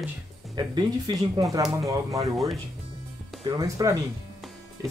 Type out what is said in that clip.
É bem difícil de encontrar manual do Mario World, pelo menos pra mim.